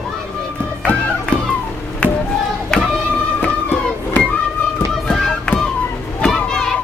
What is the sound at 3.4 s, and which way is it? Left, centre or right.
Music, left.